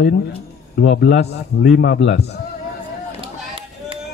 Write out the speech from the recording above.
12-15.